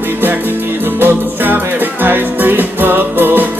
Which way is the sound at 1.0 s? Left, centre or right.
Right.